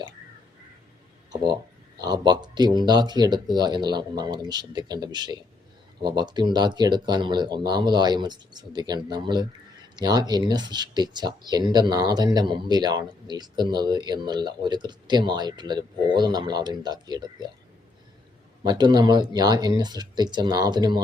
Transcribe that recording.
അപ്പോൾ ആ ഭക്തി ഉണ്ടാക്കിയെടുക്കുക എന്നുള്ള ഒന്നാമത് നമ്മൾ ശ്രദ്ധിക്കേണ്ട വിഷയം. അപ്പോൾ ഭക്തി ഉണ്ടാക്കിയെടുക്കാൻ നമ്മൾ ഒന്നാമതായി നമ്മൾ ശ്രദ്ധിക്കേണ്ടത്, ഞാൻ എന്നെ സൃഷ്ടിച്ച എന്റെ നാഥന്റെ മുമ്പിലാണ് നിൽക്കുന്നത് എന്നുള്ള ഒരു കൃത്യമായിട്ടുള്ളൊരു ബോധം നമ്മൾ ആദ്യം ഉണ്ടാക്കിയെടുക്കുക. മറ്റൊന്ന്, നമ്മൾ ഞാൻ എന്നെ സൃഷ്ടിച്ച നാഥനുമായി.